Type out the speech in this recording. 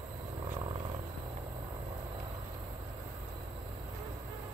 (no speech)